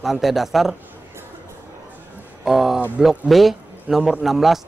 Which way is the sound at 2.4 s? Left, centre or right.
Centre.